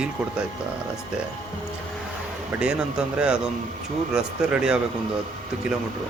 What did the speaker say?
Feel ಕೊಡ್ತಾ ಇತ್ತು ಆ ರಸ್ತೆ. ಬಟ್ ಏನಂತಂದರೆ ಅದೊಂದು ಚೂರು ರಸ್ತೆ ರೆಡಿ ಆಗಬೇಕು, ಒಂದು 10 ಕಿಲೋಮೀಟ್ರು.